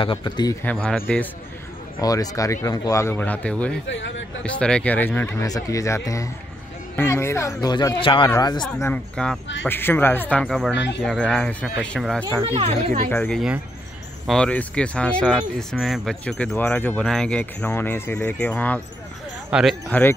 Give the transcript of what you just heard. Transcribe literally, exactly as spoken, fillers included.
का प्रतीक है भारत देश, और इस कार्यक्रम को आगे बढ़ाते हुए इस तरह के अरेंजमेंट हमेशा किए जाते हैं। मेला दो हज़ार चार राजस्थान का, पश्चिम राजस्थान का वर्णन किया गया है। इसमें पश्चिम राजस्थान की झलकी दिखाई गई है और इसके साथ साथ इसमें बच्चों के द्वारा जो बनाए गए खिलौने से लेके वहाँ हर हर एक।